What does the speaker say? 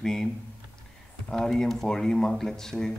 Green, REM for remark, let's say.